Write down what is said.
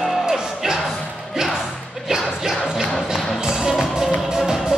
Газ, газ, газ, газ, газ.